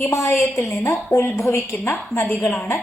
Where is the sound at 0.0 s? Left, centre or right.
Left.